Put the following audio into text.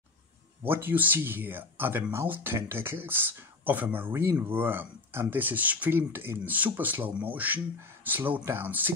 What you see here are the mouth tentacles of a marine worm, and this is filmed in super slow motion, slowed down.